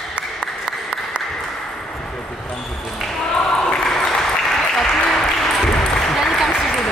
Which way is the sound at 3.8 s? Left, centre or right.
Centre.